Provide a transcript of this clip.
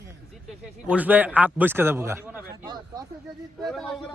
বসবে হাত বসকে যাবো গা।